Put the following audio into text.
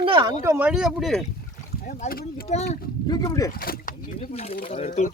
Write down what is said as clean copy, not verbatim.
அங்க மடி அப்படி தூக்கி அப்படி.